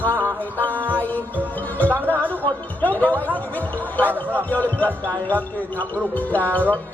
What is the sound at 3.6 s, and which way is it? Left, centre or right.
Speech, left.